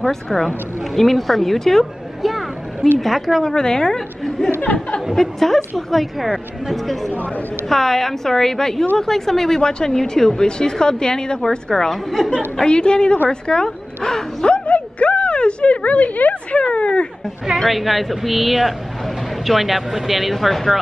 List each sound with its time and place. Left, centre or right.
0.1 s speech: centre
0.9 s a sound: centre
3.0 s speech: centre
3.4 s speech: centre
5.1 s speech: centre
11.9 s speech: centre
12.5 s speech: left
14.5 s a sound: left
16.5 s speech: left
17.6 s speech: centre